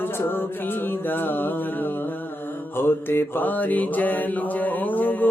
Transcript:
চকিদার হতে পারি যেন।